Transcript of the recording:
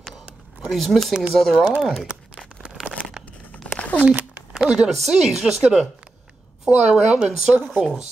But he's missing his other eye. How's he going to see? He's just going to fly around in circles.